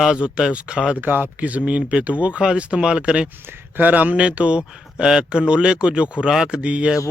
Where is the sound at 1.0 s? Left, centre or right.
Right.